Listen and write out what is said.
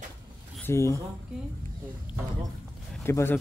Sí. ¿Qué? ¿Qué pasó?